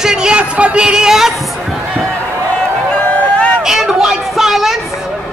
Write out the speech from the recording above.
Yes for BDS. End white silence.